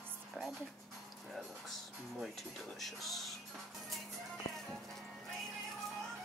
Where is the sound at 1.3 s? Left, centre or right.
Centre.